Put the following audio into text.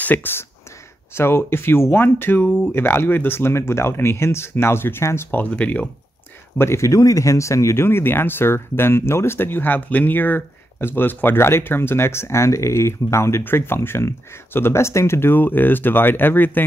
6. So if you want to evaluate this limit without any hints, now's your chance, pause the video. But if you do need hints and you do need the answer, then notice that you have linear as well as quadratic terms in x and a bounded trig function. So the best thing to do is divide everything.